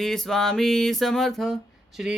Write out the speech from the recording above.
Swami Samarth. Shri.